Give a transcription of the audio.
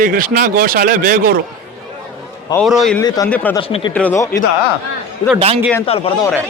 ಕೃಷ್ಣ ಗೋಶಾಲೆ ಬೇಗೂರು ಅವರು ಇಲ್ಲಿ ತಂದೆ ಪ್ರದರ್ಶನಕ್ಕೆ ಇಟ್ಟಿರೋದು. ಇದು ಡಾಂಗಿ ಅಂತ ಅಲ್ಲಿ ಬರ್ದವ್ರೆ.